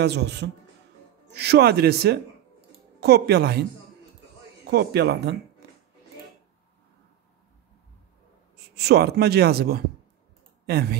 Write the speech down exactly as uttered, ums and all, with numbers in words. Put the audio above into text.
Olsun. Şu adresi kopyalayın. Kopyaladın. Su arıtma cihazı bu. Envey.